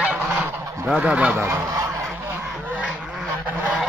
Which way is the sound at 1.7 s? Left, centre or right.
Right.